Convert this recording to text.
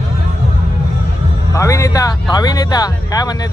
भावी नेता, भावी नेता, काय म्हणणे?